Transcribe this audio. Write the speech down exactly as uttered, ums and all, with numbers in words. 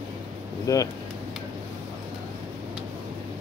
Да.